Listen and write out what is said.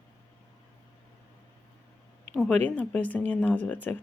Угорі написані назви цих.